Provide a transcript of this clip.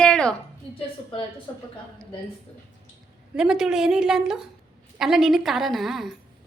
ಹೇಳು. ನಿಜ ಸೂಪರ್ ಆಯಿತು, ಸ್ವಲ್ಪ ಖಾರ ಇದೆ ಅನಿಸ್ತದೆ. ಅಲ್ಲೇ ಮತ್ತೆ ಇವಳು ಏನೂ ಇಲ್ಲ ಅಂದ್ಲು. ಅಲ್ಲ, ನಿನಗೆ ಖಾರನಾ?